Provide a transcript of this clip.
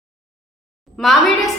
మా వీడియోస్.